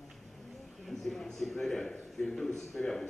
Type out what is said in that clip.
Секретаря, Секретаря.